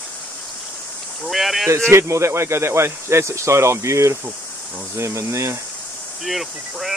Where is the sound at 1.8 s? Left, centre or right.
Right.